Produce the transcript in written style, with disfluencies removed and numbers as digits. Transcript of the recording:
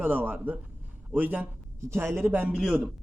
da vardı. O yüzden hikayeleri ben biliyordum.